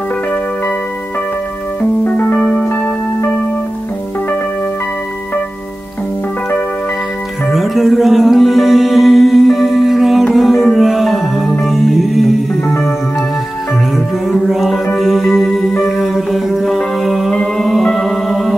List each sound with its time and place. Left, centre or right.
1.8 s music: left
2.3 s music: left
7.5 s music: centre
14.5 s music: centre